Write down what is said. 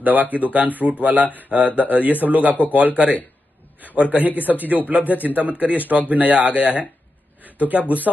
दवा की दुकान, फ्रूट वाला, ये सब लोग आपको कॉल करें और कहें कि सब चीजें उपलब्ध है, चिंता मत करिए, स्टॉक भी नया आ गया है, तो क्या आप गुस्सा?